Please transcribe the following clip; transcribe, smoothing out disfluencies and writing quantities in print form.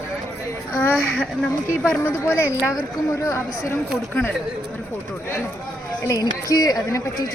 നമുക്ക് ഈ പറഞ്ഞതുപോലെ എല്ലാവർക്കും ഒരു അവസരം കൊടുക്കണമല്ലോ, ഒരു ഫോട്ടോ അല്ലേ? അല്ല, എനിക്ക് അതിനെ പറ്റിയിട്ട്.